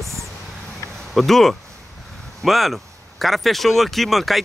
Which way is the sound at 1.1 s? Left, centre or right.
Centre.